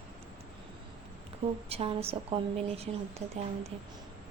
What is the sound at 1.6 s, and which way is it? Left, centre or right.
Speech, right.